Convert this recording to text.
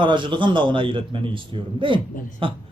Aracılığınla ona iletmeni istiyorum, değil mi? Hah.